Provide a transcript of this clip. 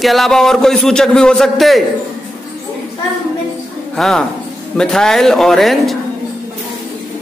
इसके अलावा और कोई सूचक भी हो सकते? हाँ, मिथाइल ऑरेंज।